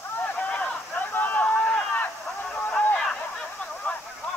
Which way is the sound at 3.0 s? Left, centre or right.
Centre.